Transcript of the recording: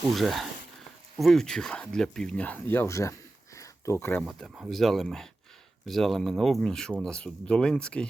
Уже вивчив для півдня, я вже то окрема тема. Взяли ми на обмін, що у нас тут Долинський.